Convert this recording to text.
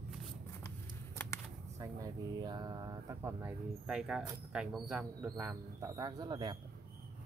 Xanh này thì tác phẩm này thì tay cành bông răm cũng được làm tạo tác rất là đẹp.